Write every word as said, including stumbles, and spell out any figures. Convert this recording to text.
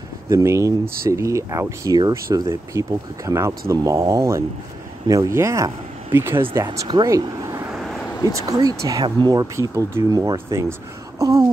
the main city out here so that people could come out to the mall and, you know, yeah, because that's great. It's great to have more people do more things. Oh,